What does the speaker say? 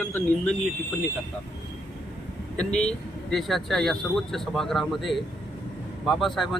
अत्यंत निंदनीय टिप्पणी करतात. त्यांनी देशाच्या या सर्वोच्च सभागृहामध्ये बाबासाहेबां.